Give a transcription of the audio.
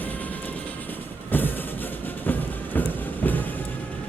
(no speech)